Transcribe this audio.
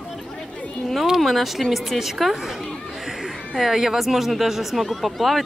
Но мы нашли местечко. Я, возможно, даже смогу поплавать.